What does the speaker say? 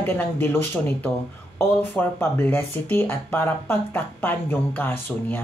Ng delusion nito, all for publicity at para pagtakpan yung kaso niya.